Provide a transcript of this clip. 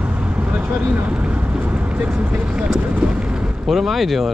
But I try to, you know, take some pages out of your book. What am I doing?